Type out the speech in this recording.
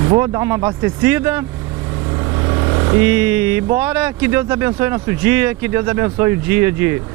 Vou dar uma abastecida e bora, que Deus abençoe nosso dia, que Deus abençoe o dia de